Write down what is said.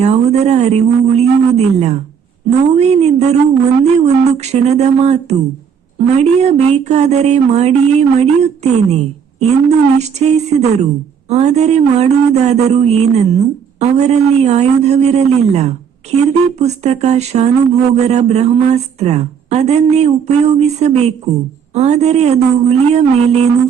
ಯಾವುದರ ಅರಿವೂ ಉಳಿಯುವುದಿಲ್ಲ. ನೋವೇನಿದ್ದರೂ ಒಂದೇ ಒಂದು ಕ್ಷಣದ ಮಾತು. ಮಡಿಯ ಬೇಕಾದರೆ ಮಾಡಿಯೇ ಮಡಿಯುತ್ತೇನೆ ಎಂದು ನಿಶ್ಚಯಿಸಿದರು. ಆದರೆ ಮಾಡುವುದಾದರೂ ಏನನ್ನು? ಅವರಲ್ಲಿ ಆಯುಧವಿರಲಿಲ್ಲ. ಖಿರ್ದಿ ಪುಸ್ತಕ ಶಾನುಭೋಗರ ಬ್ರಹ್ಮಾಸ್ತ್ರ. ಅದನ್ನೇ ಉಪಯೋಗಿಸಬೇಕು. ಆದರೆ ಅದು ಹುಲಿಯ ಮೇಲೇನು.